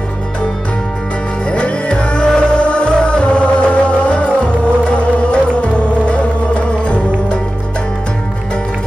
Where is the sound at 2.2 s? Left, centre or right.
Centre.